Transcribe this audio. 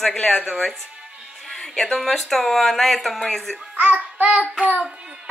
Заглядывать. Я думаю, что на этом мы...